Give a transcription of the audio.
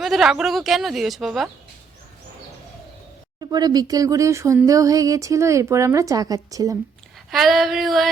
তুমি তো Ragu Ragu কেন দিয়েছো বাবা? এরপরে বিকেল গড়িয়ে সন্ধেও হয়ে গেছিলো, এরপর আমরা চা খাচ্ছিলাম। Hello everyone.